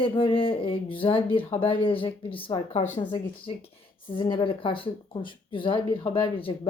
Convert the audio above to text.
Böyle güzel bir haber verecek birisi var. Karşınıza geçecek, sizinle böyle karşı konuşup güzel bir haber verecek.